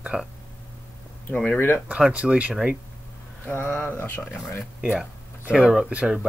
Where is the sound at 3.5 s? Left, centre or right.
Left.